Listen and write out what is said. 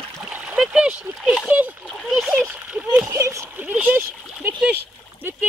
Big fish, big fish, big fish, big fish, big fish, big fish, big fish.